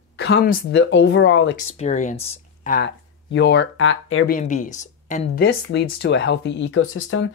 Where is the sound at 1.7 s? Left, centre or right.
Left.